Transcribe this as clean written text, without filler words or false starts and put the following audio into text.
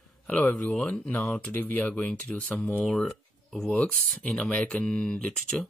Hello everyone. Now today we are going to do some more works in American literature.